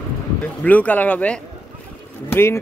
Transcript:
Blue colour হবে, green.